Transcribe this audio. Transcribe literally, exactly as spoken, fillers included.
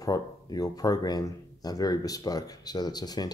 pro your program uh, very bespoke. So that's a fantastic.